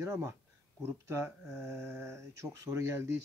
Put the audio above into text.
Ama grupta çok soru geldiği